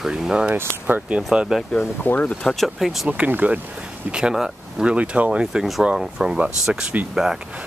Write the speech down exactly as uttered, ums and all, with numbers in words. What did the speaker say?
Pretty nice. Park the M five back there in the corner. The touch-up paint's looking good. You cannot really tell anything's wrong from about six feet back.